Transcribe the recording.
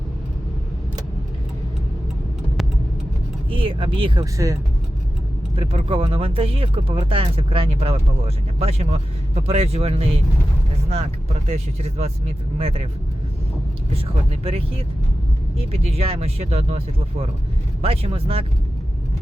І, об'їхавши припарковану вантажівку, повертаємося в крайнє праве положення. Бачимо попереджувальний знак про те, що через 20 метрів пішохідний перехід, і під'їжджаємо ще до одного світлофору. Бачимо знак.